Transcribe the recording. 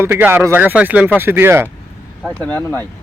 থেকে আরো জায়গা চাইছিলেন ফাঁসি দিয়া? চাইছিলাম, এনো নাই।